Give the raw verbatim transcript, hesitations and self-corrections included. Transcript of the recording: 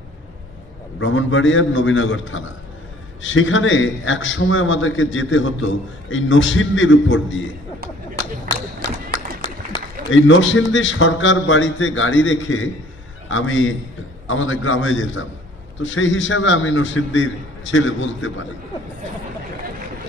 ব্রাহ্মণবাড়িয়ার নবীনগর থানা। সেখানে এক সময় আমাদেরকে যেতে হতো এই নরসিংদীর উপর দিয়ে। এই নরসিংদী সরকার বাড়িতে গাড়ি রেখে আমি আমাদের গ্রামে যেতাম। তো সেই হিসাবে আমি নরসিংদীর ছেলে বলতে পারি।